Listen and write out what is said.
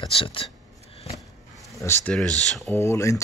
That's it. As there is all